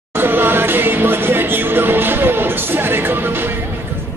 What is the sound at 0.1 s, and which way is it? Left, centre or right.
Music, right.